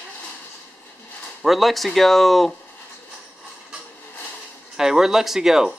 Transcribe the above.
Where'd Lexi go? Hey, where'd Lexi go?